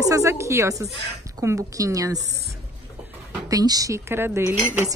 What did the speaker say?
Essas aqui, ó, essas cumbuquinhas. Tem xícara dele, desse